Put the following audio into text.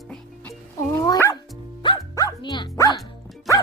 โอ้ย เนี่ย